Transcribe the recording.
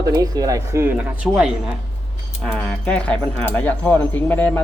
ตัวนี้คืออะไรคือนะฮะช่วยนะ แก้ไขปัญหาระยะท่อน้ำทิ้งไม่ได้มา